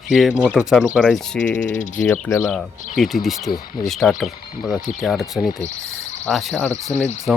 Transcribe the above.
हे मोटर चालू करायची जी आपल्याला पेटी दिसते, म्हणजे स्टार्टर, बघा किती अडचणीत आहे. अशा अडचणीत जाऊन.